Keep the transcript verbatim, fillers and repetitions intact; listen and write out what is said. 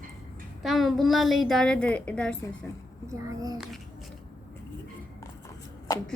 Tamam, bunlarla idare ede- edersin sen. İdare ederim. Çünkü